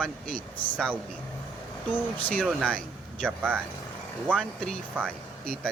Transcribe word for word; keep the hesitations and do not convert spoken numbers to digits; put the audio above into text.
eight Saudi, two zero nine Japan, one three five Italy.